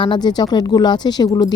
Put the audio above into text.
আনা যে চকলেটগুলো আছে সেগুলো।